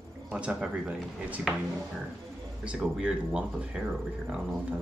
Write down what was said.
What's up, everybody? It's your boy here. There's like a weird lump of hair over here. I don't know what that